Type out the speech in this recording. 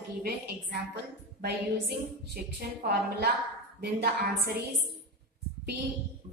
Given example by using section formula, then the answer is P.